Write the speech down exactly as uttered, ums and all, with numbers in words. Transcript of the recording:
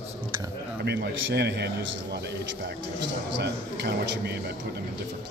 Okay. I mean, like Shanahan uses a lot of H-back type stuff. Is that kind of what you mean by putting them in different